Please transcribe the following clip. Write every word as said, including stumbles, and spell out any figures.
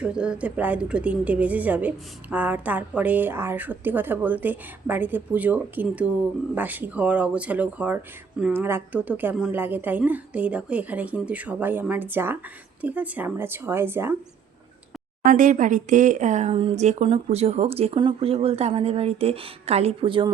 হতে হতে প্রায় দুটো তিনটে বেজে যাবে। আর তারপরে আর সত্যি কথা বলতে বাড়িতে পুজো, কিন্তু বাসি ঘর অগোছালো ঘর রাখতেও তো কেমন লাগে, তাই না? তো এই দেখো এখানে কিন্তু সবাই আমার যা, ঠিক আছে, আমরা ছয় যা। আমাদের বাড়িতে যে কোনো পুজো হোক, যে কোনো পুজো বলতে আমাদের বাড়িতে কালী পুজো।